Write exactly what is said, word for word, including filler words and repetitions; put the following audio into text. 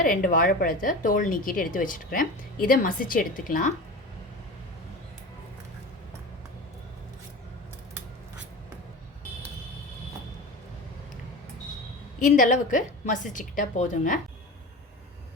ரெண்டு வாழைப்பழத்தை தோல் நீக்கிட்டு எடுத்து வச்சுருக்கிறேன். இதை மசிச்சு எடுத்துக்கலாம். இந்த அளவுக்கு மசிச்சுக்கிட்டால் போதுங்க.